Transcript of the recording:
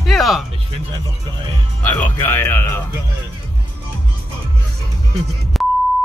Ja. Ich find's einfach geil. Einfach geil, Alter. Geil.